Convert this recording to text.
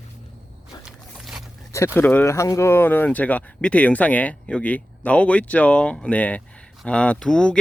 체크를 한 거는 제가 밑에 영상에 여기 나오고 있죠. 네. 두 개.